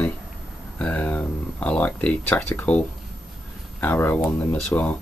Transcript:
I like the tactical arrow on them as well.